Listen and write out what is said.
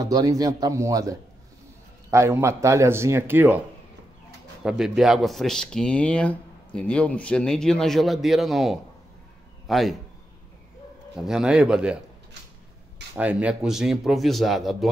Adora inventar moda. Aí uma talhazinha aqui, ó. Pra beber água fresquinha, entendeu? Não precisa nem de ir na geladeira, não, ó. Aí. Tá vendo aí, Badeco? Aí, minha cozinha improvisada. A dona